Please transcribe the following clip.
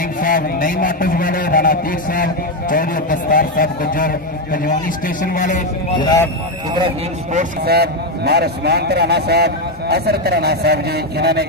صاحب نعیم آٹوز والے، رانا عتیق صاحب، چوہدری عبدالستار صاحب گجر کنجوانی سٹیشن والے، جناب ابراہیم سپورٹس صاحب، مہر عثمان ترانہ صاحب، اظہر ترانہ صاحب جی، ایہناں نے۔